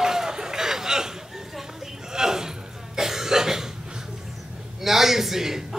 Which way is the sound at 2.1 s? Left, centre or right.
Centre.